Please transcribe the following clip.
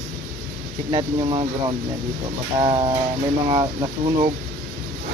Check natin yung mga ground niya dito. Baka may mga nasunog.